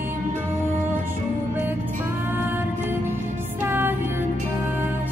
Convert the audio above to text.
Czubek twardy, stajenka.